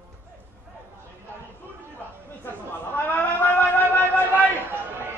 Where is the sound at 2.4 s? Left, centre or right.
Left.